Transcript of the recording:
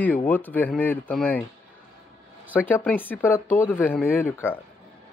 O outro vermelho também. Só que a princípio era todo vermelho, cara.